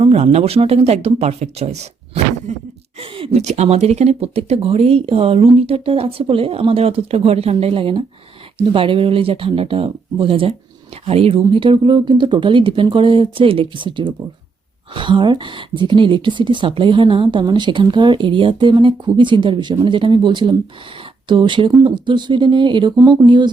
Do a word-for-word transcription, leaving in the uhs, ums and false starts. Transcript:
রান্না বসানোটা কিন্তু একদম পারফেক্ট চয়েস। আমাদের এখানে প্রত্যেকটা ঘরেই রুম হিটারটা আছে বলে আমাদের অতটা ঘরে ঠান্ডাই লাগে না, কিন্তু বাইরে বেরোলেই যা ঠান্ডাটা বোঝা যায়। আর এই রুম হিটারগুলো কিন্তু টোটালি ডিপেন্ড করে হচ্ছে ইলেকট্রিসিটির ওপর। আর যেখানে ইলেকট্রিসিটি সাপ্লাই হয় না, তার মানে সেখানকার এরিয়াতে মানে খুবই চিন্তার বিষয়, মানে যেটা আমি বলছিলাম। তো সেরকম উত্তর সুইডেনে এরকমও নিউজ।